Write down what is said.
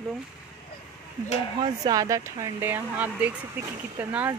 लोग बहुत ज़्यादा ठंड है यहाँ, आप देख सकते हैं कि कितना।